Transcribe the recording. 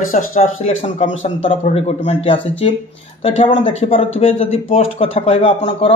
Odisha staff selection commission ତରଫରୁ ରିକ୍ରୁଟମେଣ୍ଟଟି ଆସିଛି। ତ ଏଠି ଆପଣ ଦେଖିପାରୁଥିବେ, ଯଦି ପୋଷ୍ଟ କଥା କହିବା ଆପଣଙ୍କର।